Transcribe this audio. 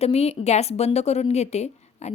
तर मी गॅस बंद करून घेते. आणि.